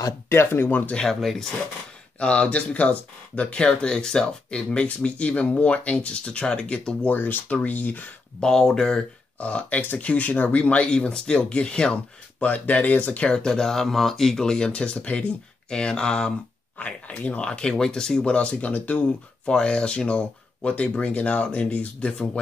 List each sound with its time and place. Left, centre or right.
0.3 s speech: left
0.7 s speech: left
0.9 s speech: centre
2.1 s speech: left
7.1 s speech: left
8.4 s speech: centre
9.4 s speech: left
10.6 s speech: left
12.4 s speech: left
13.3 s speech: centre
16.7 s speech: left
17.5 s speech: centre
19.4 s speech: centre